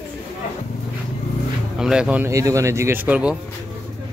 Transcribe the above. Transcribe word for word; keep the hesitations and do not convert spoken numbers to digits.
আমরা এখন এই দোকানে জিজ্ঞেস করব।